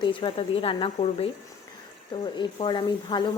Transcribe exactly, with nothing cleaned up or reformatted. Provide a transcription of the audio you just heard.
তেজপাতা দিয়ে রান্না করবেই। তো এরপর আমি ভালো।